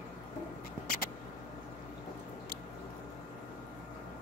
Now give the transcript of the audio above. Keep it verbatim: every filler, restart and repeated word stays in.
(no speech)